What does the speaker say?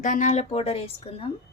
ధనియాల పౌడర్ వేసుకుందాం.